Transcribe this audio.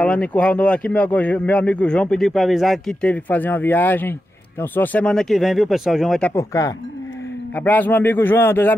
Falando em Curral Novo aqui, meu amigo João pediu para avisar que teve que fazer uma viagem. Então só semana que vem, viu, pessoal? O João vai estar por cá. Abraço, meu amigo João. Deus.